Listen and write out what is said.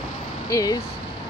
is